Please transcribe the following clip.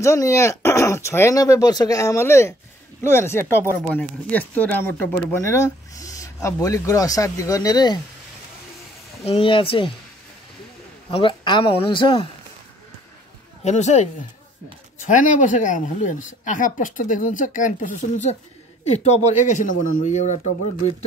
झन् यहाँ 96 वर्षको आमाले लु हेर्नुहोस् यहाँ टपर बनेको, यस्तो राम्रो टपर बनेर अब भोलि ग्रह शान्ति गर्ने रे। यहाँ चाहिँ हाम्रो आमा हुनुहुन्छ, हेर्नुहोस् है, 96 वर्षको आमा, लु हेर्नुहोस्, आँखा प्रष्ट देख्नुहुन्छ, कान प्रष्ट सुन्नुहुन्छ। ए टपर एकैछिनमा बनाउनु भयो, एउटा टपर दुईवटा।